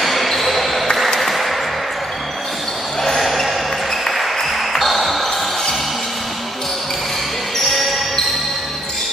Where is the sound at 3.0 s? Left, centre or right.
Centre.